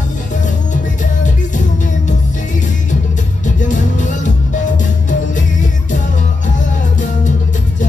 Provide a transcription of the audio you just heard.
Tahu beda di Sungai Musi, janganlah lupa beli telur abang.